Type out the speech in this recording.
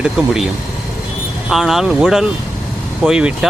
எடுக்க முடியும். ஆனால் உடல் போய்விட்டால்.